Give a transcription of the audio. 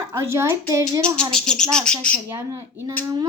Acayip derecede hareketli arkadaşlar. Yani inanılmaz.